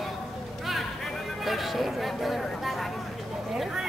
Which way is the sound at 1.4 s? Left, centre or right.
Centre.